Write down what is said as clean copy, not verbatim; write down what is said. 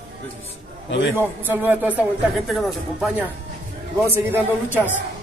Gracias. Como digo, un saludo a toda esta bonita gente que nos acompaña. Y vamos a seguir dando luchas.